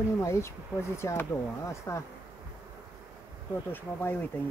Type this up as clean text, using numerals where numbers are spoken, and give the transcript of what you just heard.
Punem aici pe poziția a doua. Asta totuși mă mai uit în